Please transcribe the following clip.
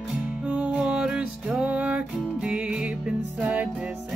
The water's dark and deep inside this.